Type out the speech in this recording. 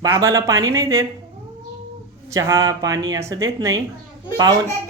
बाबाला पाणी नाही देत? चहा पाणी असं देत नाही? पाहुण.